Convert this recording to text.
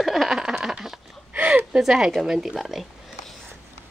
都真係咁樣跌落嚟。